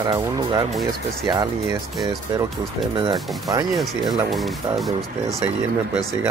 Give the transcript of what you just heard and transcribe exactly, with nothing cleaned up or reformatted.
Para un lugar muy especial y este espero que ustedes me acompañen. Si es la voluntad de ustedes seguirme, pues sigan.